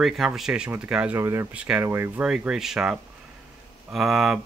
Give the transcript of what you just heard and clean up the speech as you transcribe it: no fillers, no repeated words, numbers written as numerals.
Great conversation with the guys over there in Piscataway. Very great shop.